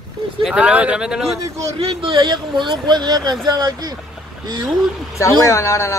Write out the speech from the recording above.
Métele otra, métele otra. Viene corriendo y allá como dos cuadras ya cansaba aquí. Y un. Se ahuevan ahora en la.